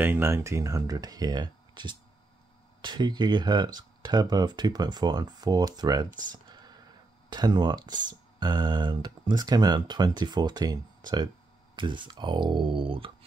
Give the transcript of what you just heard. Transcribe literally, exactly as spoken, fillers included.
J nineteen hundred here, which is two gigahertz, turbo of two point four and four threads, ten watts, and this came out in twenty fourteen, so this is old.